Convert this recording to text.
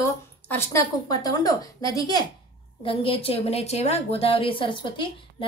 ಅರ್ಶಿನ ಕುಂಕುಮ ತಗೊಂಡು ನದಿಗೆ ಗಂಗೆ ಚೇಮನೆ ಚೇವ ಗೋದಾವರಿ ಸರಸ್ವತಿ.